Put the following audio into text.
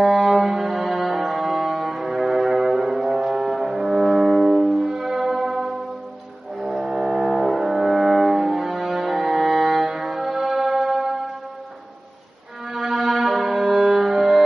(no speech)